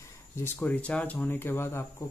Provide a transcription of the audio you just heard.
जिसको रिचार्ज होने के बाद आपको।